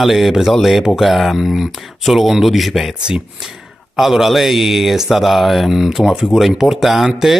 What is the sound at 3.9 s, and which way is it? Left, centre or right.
A man's voice, centre.